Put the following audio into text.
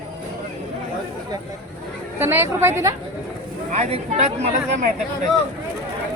त्यांना 1 रुपया दिला. काय ते कुठं, मलाच काय माहित नाही कुठे.